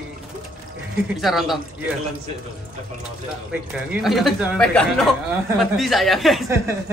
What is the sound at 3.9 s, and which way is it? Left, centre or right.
Speech, centre.